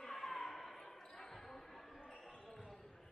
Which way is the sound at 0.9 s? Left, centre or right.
Centre.